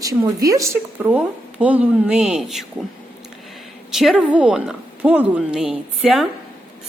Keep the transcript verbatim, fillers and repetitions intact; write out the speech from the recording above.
Вчимо віршик про полуничку. Червона полуниця.